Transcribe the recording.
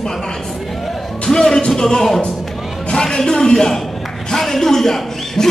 My life. Glory to the Lord. Hallelujah. Hallelujah. You